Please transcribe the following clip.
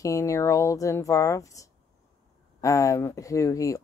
Year old involved, who he